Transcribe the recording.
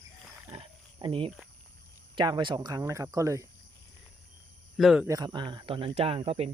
อันนี้ จ้างไป2 ครั้งนะครับ ก็เลย เลิกนะครับตอนนั้นจ้างก็เป็น